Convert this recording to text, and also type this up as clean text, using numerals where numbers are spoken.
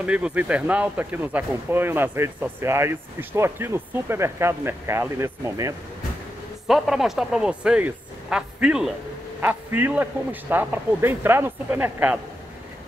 Amigos internautas que nos acompanham nas redes sociais, estou aqui no supermercado Mercali nesse momento, só para mostrar para vocês a fila como está para poder entrar no supermercado.